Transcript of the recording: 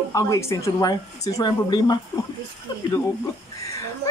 Agoy extension wire. Extension wire ang problema. Ginoo ko.